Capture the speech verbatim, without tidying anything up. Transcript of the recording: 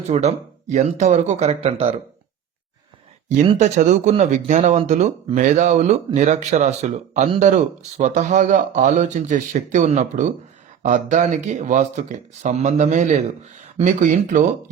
చూడడం ఎంతవరకు కరెక్ట్ అంటారు? ఇంత చదువుకున్న విజ్ఞానవంతులు, మేధావులు, నిరక్షరాస్యులు అందరూ స్వతహాగా ఆలోచించే శక్తి ఉన్నప్పుడు అద్దానికి వాస్తుకి సంబంధమే లేదు. మీకు ఇంట్లో.